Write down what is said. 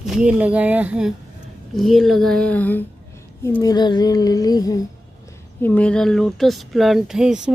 ये लगाया है, ये लगाया है, ये मेरा रेन लिली है, ये मेरा लोटस प्लांट है। इसमें।